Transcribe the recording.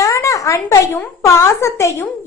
அன்பையும் பாசத்தையும்.